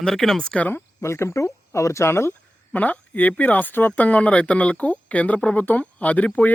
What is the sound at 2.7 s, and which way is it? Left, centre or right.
Speech, left.